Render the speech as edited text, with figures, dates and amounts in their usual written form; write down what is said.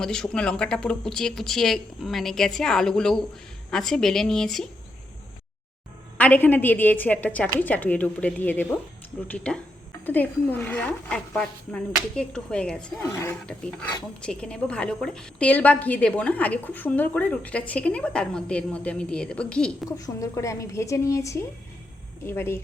মধ্যে শুকনো লঙ্কাটা পুরো কুচিয়ে কুচিয়ে মানে গেছে, আলুগুলোও আছে, বেলে নিয়েছি। আর এখানে দিয়ে দিয়েছি একটা চাটুই, চাটুইয়ের উপরে দিয়ে দেব রুটিটা। তো দেখুন বন্ধুরা, এক পাট মানে দিকে একটু হয়ে গেছে, আমি আরেকটা পিঠ এরকম ছেঁকে নেব ভালো করে। তেল বা ঘি দেবো না, আগে খুব সুন্দর করে রুটিটা ছেঁকে নেবো, তার মধ্যে এর মধ্যে আমি দিয়ে দেবো ঘি। খুব সুন্দর করে আমি ভেজে নিয়েছি। এবারে।